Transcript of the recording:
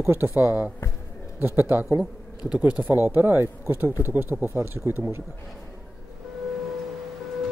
Questo fa lo spettacolo, tutto questo fa l'opera e tutto questo può fare Circuito Musica.